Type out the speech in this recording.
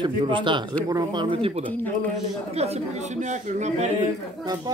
Μπροστά, δεν μπορούμε να πάρουμε τίποτα. Κάτσε που σε μια άκρη να πάρουμε.